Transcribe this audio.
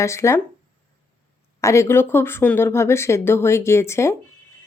আসলাম। আর এগুলো খুব সুন্দরভাবে সেদ্ধ হয়ে গিয়েছে।